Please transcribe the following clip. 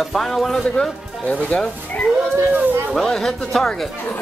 The final one of the group. Here we go. Will it hit the target?